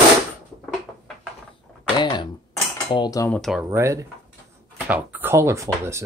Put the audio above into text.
Bam. All done with our red. Look how colorful this